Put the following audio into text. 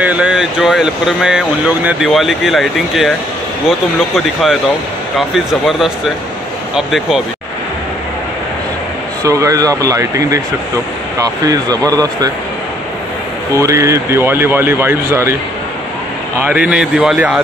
पहले जो एलपुर में उन लोग ने दिवाली की लाइटिंग की है वो तुम लोग को दिखा देता हूँ, काफ़ी ज़बरदस्त है। अब देखो अभी। सो गाइज आप लाइटिंग देख सकते हो, काफ़ी ज़बरदस्त है, पूरी दिवाली वाली वाइब्स आ रही नहीं, दिवाली आ।